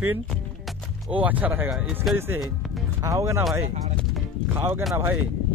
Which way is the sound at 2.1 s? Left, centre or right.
Right.